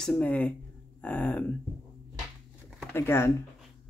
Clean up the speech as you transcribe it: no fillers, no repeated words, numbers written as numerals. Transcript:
May, again.